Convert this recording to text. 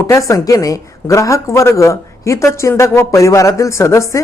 मोठ्या संख्येने ग्राहक वर्ग, हितचिंतक व परिवारातील सदस्य.